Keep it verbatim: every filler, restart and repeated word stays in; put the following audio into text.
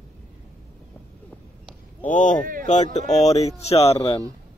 ओह cut और एक चार रन।